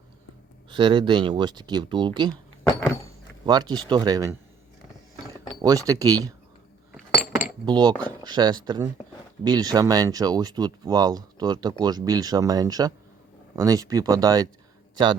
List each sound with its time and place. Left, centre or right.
0.7 s speech: centre
3.4 s speech: centre
5.6 s speech: centre
6.9 s cutlery: centre
7.6 s a man's voice: centre